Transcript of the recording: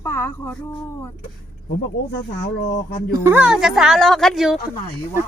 ป๋าขอโทษ ผมบอกโอ้สาวๆรอกันอยู่ จะสาวรอกันอยู่ อันไหนวะ